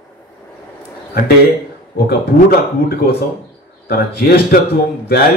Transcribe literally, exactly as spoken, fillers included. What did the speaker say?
అంటే ఒక పూట కూటి కోసం తన జ్యేష్ఠత్వం వాల్యూ.